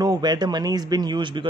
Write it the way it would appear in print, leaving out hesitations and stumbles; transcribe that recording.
Know where the money is being used, because